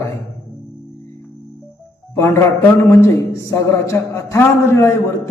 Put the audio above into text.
आहे. पांढरा टर्न म्हणजे सागराच्या अथांग निळाईवर.